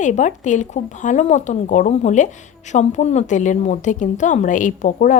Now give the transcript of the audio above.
এবার তেল খুব ভালো মতন গরম হলে সম্পূর্ণ তেলের মধ্যে কিন্তু আমরা এই পকোড়া।